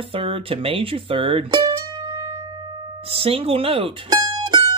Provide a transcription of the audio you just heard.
Third to major third, single note.